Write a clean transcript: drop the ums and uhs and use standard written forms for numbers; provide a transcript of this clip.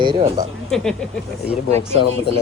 പേര് വേണ്ട, ഈ ഒരു ബോക്സ് കാണുമ്പോൾ തന്നെ.